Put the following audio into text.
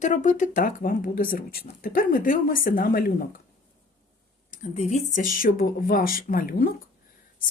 Робити, так вам буде зручно. Тепер ми дивимося на малюнок. Дивіться, щоб ваш малюнок.